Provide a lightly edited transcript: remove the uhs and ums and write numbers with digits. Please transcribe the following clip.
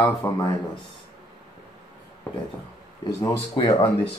Alpha minus beta. There's no square on this.